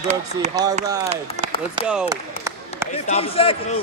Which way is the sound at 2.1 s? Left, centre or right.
Centre.